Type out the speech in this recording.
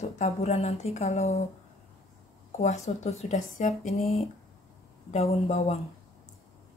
Untuk taburan nanti kalau kuah soto sudah siap, ini daun bawang.